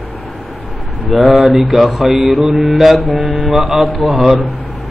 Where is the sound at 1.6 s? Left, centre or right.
Centre.